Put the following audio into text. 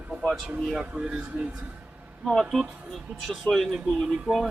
Побачив ніякої різниці. Ну а тут ще сої не було ніколи.